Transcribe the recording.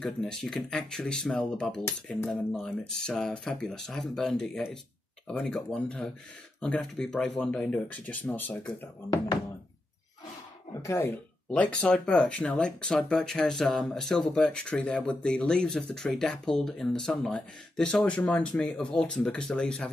Goodness, you can actually smell the bubbles in lemon lime. It's fabulous. I haven't burned it yet. I've only got one, so I'm going to have to be brave one day and do it because it just smells so good, that one, lemon lime. Okay, Lakeside Birch. Now, Lakeside Birch has a silver birch tree there with the leaves of the tree dappled in the sunlight. This always reminds me of autumn because the leaves have